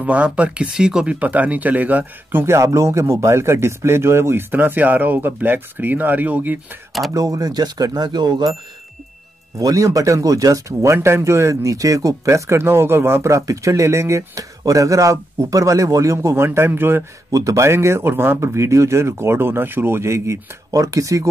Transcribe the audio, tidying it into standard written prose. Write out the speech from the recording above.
वहां पर किसी को भी पता नहीं चलेगा, क्योंकि आप लोगों के मोबाइल का डिस्प्ले जो है वो इस तरह से आ रहा होगा, ब्लैक स्क्रीन आ रही होगी। आप लोगों ने जस्ट करना क्या होगा, वॉल्यूम बटन को just one time जो है नीचे को प्रेस करना होगा और वहां पर आप पिक्चर ले लेंगे। और अगर आप ऊपर वाले वॉल्यूम को वन टाइम जो है वो दबाएंगे और वहां पर वीडियो जो है रिकॉर्ड होना शुरू हो जाएगी और किसी को।